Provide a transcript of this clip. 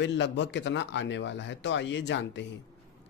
Bill लगभग कितना आने वाला है, तो आइए जानते हैं।